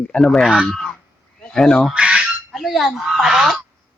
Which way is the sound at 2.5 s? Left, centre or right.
Centre.